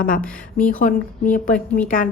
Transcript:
แบบมีคนมีการ